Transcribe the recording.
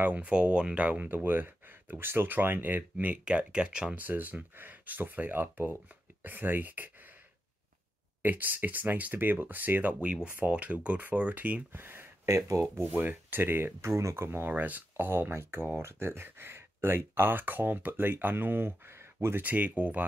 Down, 4-1 down. They were still trying to get chances and stuff like that, but like it's nice to be able to say that we were far too good for a team. But we were today. Bruno Guimaraes, oh my god, like I can't, but like I know with the takeover